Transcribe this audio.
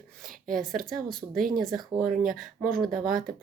Серцево-судинні захворювання можуть давати.